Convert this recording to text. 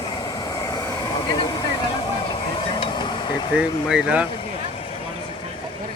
येथे महिला.